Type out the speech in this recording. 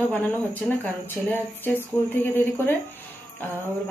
বানানো হচ্ছে না, কারণ ছেলে আসছে স্কুল থেকে দেরি করে, ওর।